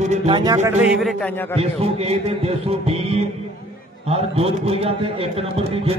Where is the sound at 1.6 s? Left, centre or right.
Right.